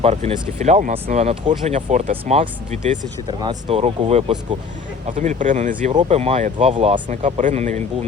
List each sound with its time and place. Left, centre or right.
0.0 s speech: right